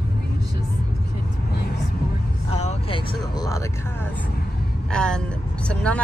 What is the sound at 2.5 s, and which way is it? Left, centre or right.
Vehicle, left.